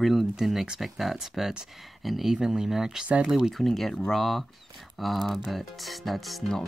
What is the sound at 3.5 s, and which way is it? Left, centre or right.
Speech, centre.